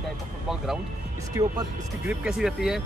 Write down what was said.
Type of football ground. इसके ऊपर इसकी ग्रिप कैसी रहती है?